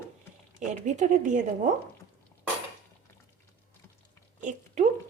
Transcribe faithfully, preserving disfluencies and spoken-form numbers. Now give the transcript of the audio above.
এর ভিতরে দিয়ে দেব একটু।